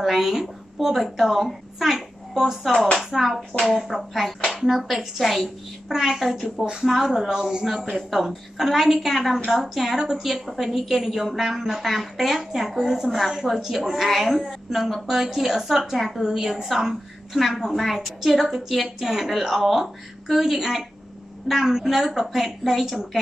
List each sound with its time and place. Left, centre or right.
0.0 s a woman's voice: centre
4.5 s a sound: centre
4.7 s a woman's voice: centre
6.6 s speech: centre
6.9 s a woman's voice: centre
16.2 s a woman's voice: centre